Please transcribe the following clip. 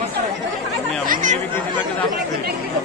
मी B किती लगेच आलो.